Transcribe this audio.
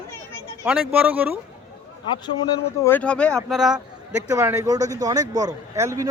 অনেক বড় গরু, 800 মনের মতো ওয়েট হবে। আপনারা দেখতে পারেন এই গরুটা কিন্তু অনেক বড়, অ্যালবিনো।